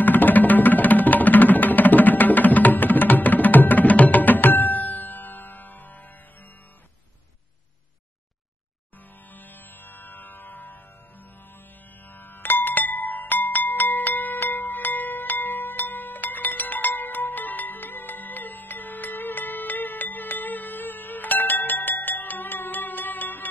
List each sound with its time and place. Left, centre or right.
0.0 s music: left
9.3 s music: left
12.1 s wind chime: left